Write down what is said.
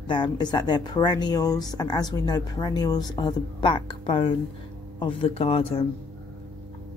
Them is that they're perennials, and as we know, perennials are the backbone of the garden.